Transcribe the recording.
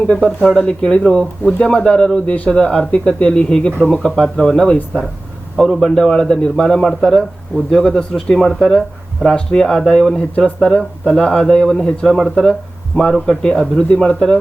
Paper ಥರ್ಡಲ್ಲಿ ಕೇಳಿದರು, ಉದ್ಯಮದಾರರು ದೇಶದ ಆರ್ಥಿಕತೆಯಲ್ಲಿ ಹೇಗೆ ಪ್ರಮುಖ ಪಾತ್ರವನ್ನು ವಹಿಸ್ತಾರೆ? ಅವರು ಬಂಡವಾಳದ ನಿರ್ಮಾಣ ಮಾಡ್ತಾರೆ, ಉದ್ಯೋಗದ ಸೃಷ್ಟಿ ಮಾಡ್ತಾರೆ, ರಾಷ್ಟ್ರೀಯ ಆದಾಯವನ್ನು ಹೆಚ್ಚಳಿಸ್ತಾರೆ, ತಲಾ ಆದಾಯವನ್ನು ಹೆಚ್ಚಳ ಮಾಡ್ತಾರೆ, ಮಾರುಕಟ್ಟೆ ಅಭಿವೃದ್ಧಿ ಮಾಡ್ತಾರೆ.